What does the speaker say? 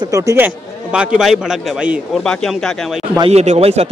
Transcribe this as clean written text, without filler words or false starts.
सकते हो, ठीक है। बाकी भाई भड़क गए भाई, और बाकी हम क्या कहें भाई। भाई ये देखो भाई।